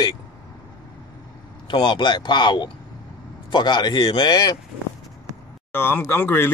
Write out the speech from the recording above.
Talking about black power. Fuck out of here, man. I'm great.